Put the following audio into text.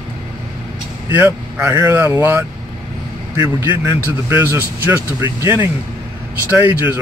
Yep, I hear that a lot. People getting into the business, just the beginning stages.